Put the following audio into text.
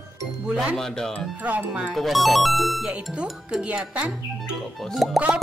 Bulan Ramadan. Ramadan. Buko poso. Yaitu kegiatan buko poso. Buko.